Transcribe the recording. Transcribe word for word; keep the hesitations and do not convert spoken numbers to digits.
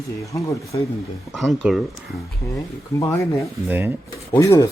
한글 이렇게 써 있는데. 한글. 오케이. 금방 하겠네요. 네. 어디서?